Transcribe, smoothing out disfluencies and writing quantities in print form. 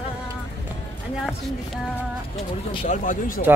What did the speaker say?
안녕하십니까. 좀 우리 좀 잘 봐주이소.